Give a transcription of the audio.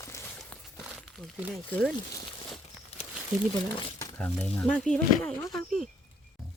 โอ้ย อยู่ไหนเกิน เห็นอยู่บ่ละ ข้างใดงาม มาพี่ มาพี่ ได้ มาข้างพี่